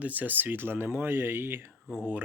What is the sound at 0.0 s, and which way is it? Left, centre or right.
Speech, right.